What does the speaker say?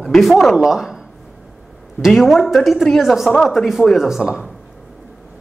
Before Allah, do you want 33 years of salah or 34 years of salah?